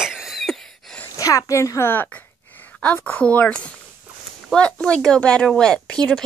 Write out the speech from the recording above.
Captain Hook. Of course. What would go better with Peter Pan?